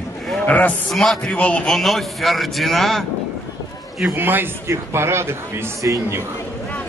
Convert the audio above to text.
Рассматривал вновь ордена и в майских парадах весенних.